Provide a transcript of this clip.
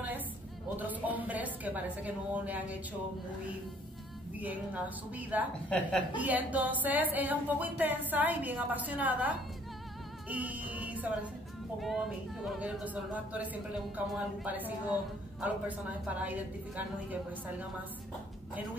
Otros hombres que parece que no le han hecho muy bien a su vida. Y entonces ella es un poco intensa y bien apasionada y se parece un poco a mí. Yo creo que nosotros los actores siempre le buscamos algo parecido a los personajes para identificarnos y que pues salga más genuino.